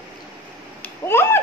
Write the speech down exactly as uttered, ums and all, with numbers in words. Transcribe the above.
وماما.